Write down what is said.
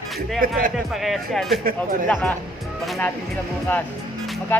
Hindi, ang idol, parehas yan. O, good luck ha. Abangan natin sila bukas. Magkano